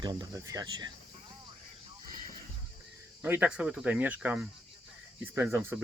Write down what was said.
Wygląda we Fiacie. No i tak sobie tutaj mieszkam i spędzam sobie.